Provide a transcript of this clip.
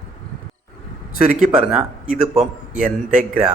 ചുരുക്കി പറഞ്ഞാൽ ഇതിപ്പം എന്റെ ഗ്രാമം.